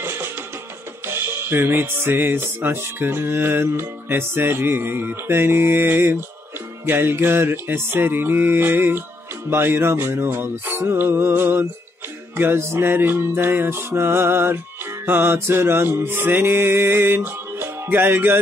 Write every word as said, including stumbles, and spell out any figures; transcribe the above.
Ümitsiz aşkının eseri benim. Gel gör eserini, bayramın olsun. Gözlerimde yaşlar, hatıran senin. Gel gör.